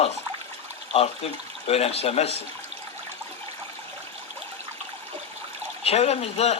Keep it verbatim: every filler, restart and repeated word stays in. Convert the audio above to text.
Artık önemsemezsin. Çevremizde.